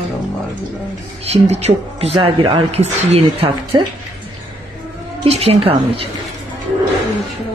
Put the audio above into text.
Var biraz. Şimdi çok güzel bir ağrı kesici yeni taktı. Hiçbir şeyin kalmayacak.